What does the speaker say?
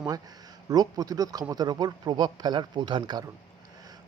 সময় রোগ প্রতিরোধ ক্ষমতার ওপর প্রভাব ফেলার প্রধান কারণ।